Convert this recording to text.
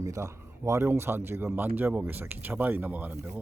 와룡산 지금 만재봉에서 기차바위 넘어가는 데고.